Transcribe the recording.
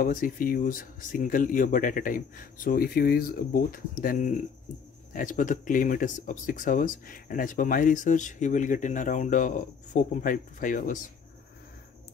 Hours if you use single earbud at a time. So if you use both, then as per the claim it is of 6 hours, and as per my research you will get in around 4.5 to 5 hours.